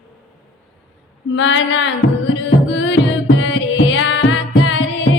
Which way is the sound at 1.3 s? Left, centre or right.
Left.